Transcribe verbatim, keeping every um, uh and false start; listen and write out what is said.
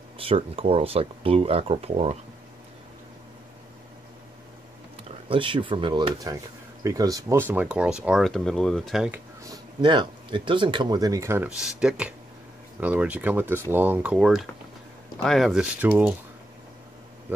Certain corals like blue Acropora. All right, let's shoot for middle of the tank because most of my corals are at the middle of the tank. Now, it doesn't come with any kind of stick. In other words, you come with this long cord. I have this tool.